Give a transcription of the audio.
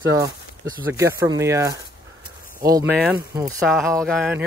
So this was a gift from the old man, little Sahal guy on here.